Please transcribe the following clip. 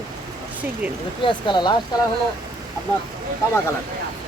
Sea green. এটা পেঁয়াজ colour, last colour হলো আপনার তামা কালার।